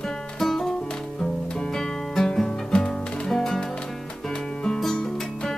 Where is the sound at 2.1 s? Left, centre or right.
Centre.